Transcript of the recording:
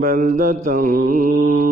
بلدة.